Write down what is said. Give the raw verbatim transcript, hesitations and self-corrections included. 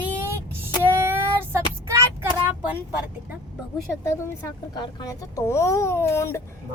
Like, share, subscribe करा. पण परत एकदा बघू शकता तुम्ही साखर कारखान्याचं तोंड.